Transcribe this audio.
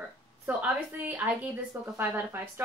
So obviously I gave this book a 5 out of 5 stars.